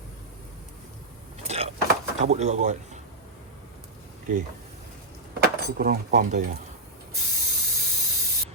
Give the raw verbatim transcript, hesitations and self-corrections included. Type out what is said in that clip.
Cabut dia kuat-kuat. Okay. So korang pump tayar.